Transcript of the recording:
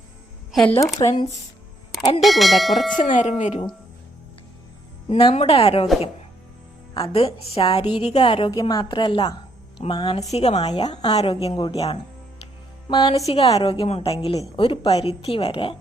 Hello friends, എൻ്റെ കൂടെ കുറച്ച് നേരം വരൂ. നമ്മുടെ ആരോഗ്യം, അത് ശാരീരിക ആരോഗ്യം മാത്രമല്ല, മാനസികമായ ആരോഗ്യം കൂടിയാണ്. മാനസിക ആരോഗ്യമുണ്ടെങ്കിൽ ഒരു പരിധി വരെ.